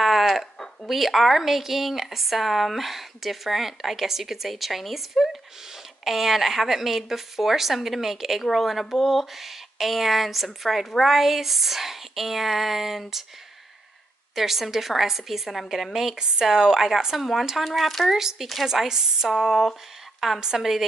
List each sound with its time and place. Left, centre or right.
0.0 s a sound: centre
0.8 s speech: centre
14.3 s speech: centre
16.2 s speech: right
17.2 s speech: centre
18.1 s speech: centre